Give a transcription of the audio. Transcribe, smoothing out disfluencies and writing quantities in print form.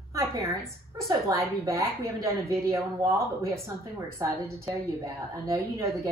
Hi parents, we're so glad to be back. We haven't done a video in a while, but we have something we're excited to tell you about. I know you know the